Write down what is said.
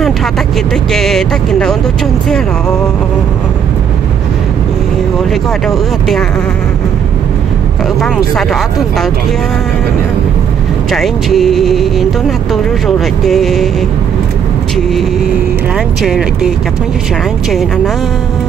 Thà ta kì tôi chè ta kì đâu tôi chân xe rồi vô lấy coi đâu ưa tiền cỡ ba một sao đó tuần tàu thia chạy chỉ tôi là tôi rồi rồi chè chỉ lan chè lại chè chập không chỉ lan chè nó.